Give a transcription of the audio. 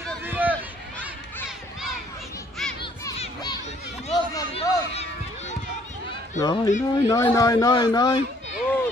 Nein, nein, nein, nein, nein, nein.